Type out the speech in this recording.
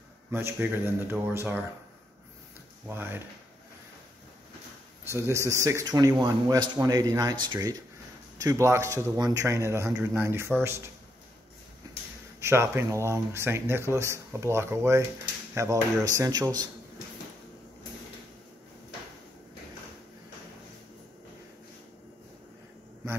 Much bigger than the doors are wide. So this is 621 West 189th Street, 2 blocks to the one train at 191st. Shopping along St. Nicholas, a block away. Have all your essentials. My